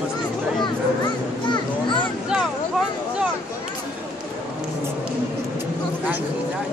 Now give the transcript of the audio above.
Honzo, Honzo.